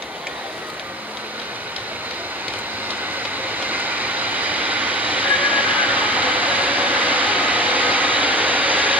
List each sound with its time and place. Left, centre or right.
3.4 s train: right